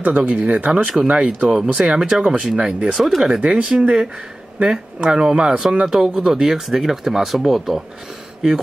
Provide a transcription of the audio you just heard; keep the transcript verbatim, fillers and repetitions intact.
った時にね、楽しくないと無線やめちゃうかもしれないんで、そういう時はね、電信でね、あの、まあ、そんな遠くとディーエックスできなくても遊ぼうという。